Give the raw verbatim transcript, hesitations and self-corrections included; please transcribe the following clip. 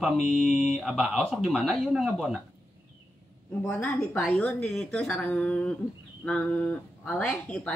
Pami Abah Aos sok di mana ieu ngebonna? Ngebonna di payun di ditu sareng Mang Oleh di.